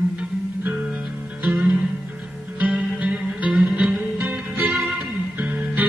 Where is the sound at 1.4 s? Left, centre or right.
Centre.